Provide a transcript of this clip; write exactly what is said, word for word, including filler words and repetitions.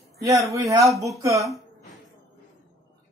Here we have book.